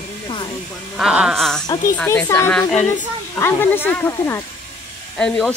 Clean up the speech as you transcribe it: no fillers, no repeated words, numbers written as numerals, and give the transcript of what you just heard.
Okay, stay silent. I'm gonna say coconut. And we also